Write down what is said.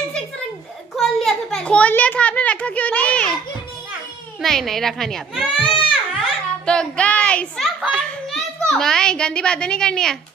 खोल लिया था पहले। खोल लिया था आपने, रखा क्यों नहीं? नहीं नहीं रखा नहीं आपने। तो गाइस नहीं, गंदी बातें नहीं करनी है।